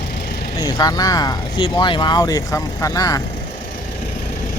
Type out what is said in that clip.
นี่คันหน้าคีบอ้อยมาเอาดิคันหน้า